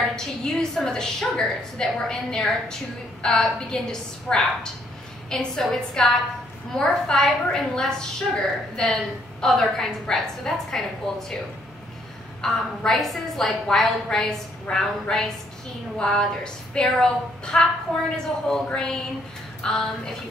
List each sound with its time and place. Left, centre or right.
0.1 s a woman's voice: centre
12.4 s a woman's voice: centre